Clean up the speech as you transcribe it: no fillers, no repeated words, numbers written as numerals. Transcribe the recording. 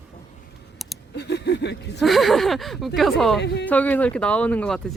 웃겨서 저기서 이렇게 나오는 것 같아.